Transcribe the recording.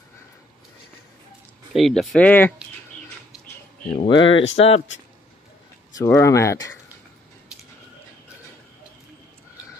Paid the fare. And where it stopped, it's where I'm at.